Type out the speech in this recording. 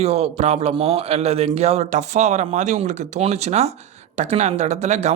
ப்ராப்ளமோ அல்லது எங்கேயாவது டஃப்பாக வர மாதிரி உங்களுக்கு தோணுச்சுன்னா டக்குன்னு அந்த இடத்துல.